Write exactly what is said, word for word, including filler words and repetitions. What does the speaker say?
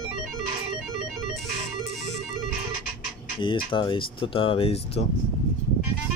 Y estaba esto, estaba esto.